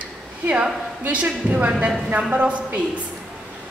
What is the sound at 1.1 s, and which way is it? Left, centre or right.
A woman's voice, right.